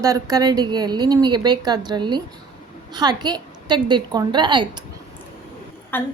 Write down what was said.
ಕರಡಿಗೆಯಲ್ಲಿ ನಿಮಗೆ ಬೇಕಾದ್ರಲ್ಲಿ ಹಾಕಿ ತೆಗೆದಿಟ್ಕೊಂಡ್ರೆ ಆಯಿತು.